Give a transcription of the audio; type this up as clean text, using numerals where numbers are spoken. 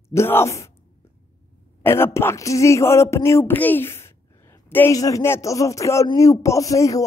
Eraf. En dan plakte ze die gewoon op een nieuw brief. Deze nog net alsof het gewoon een nieuw postzegel.